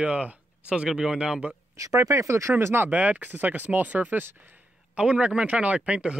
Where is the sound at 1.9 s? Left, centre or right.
Right.